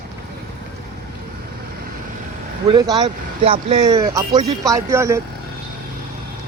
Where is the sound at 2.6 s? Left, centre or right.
Centre.